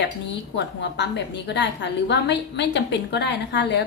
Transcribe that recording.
บนี้ขวดหัวปั๊มแบบนี้ก็ได้ค่ะ หรือว่าไม่จำเป็นก็ได้นะคะ แล้ว